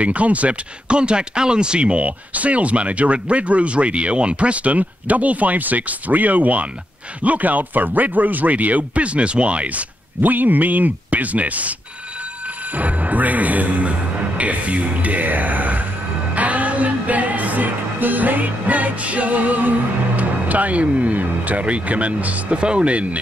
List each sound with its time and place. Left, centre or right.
0.0 s speech: right
10.2 s speech: right
12.7 s speech: right
16.3 s music: right
20.2 s speech: right